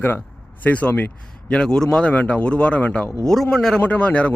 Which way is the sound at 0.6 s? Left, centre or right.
Centre.